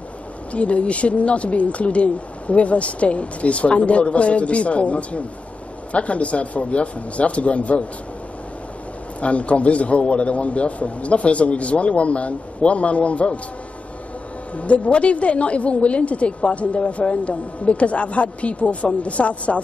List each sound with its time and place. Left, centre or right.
0.5 s a woman's voice: left
9.2 s a woman's voice: left
14.5 s a woman's voice: left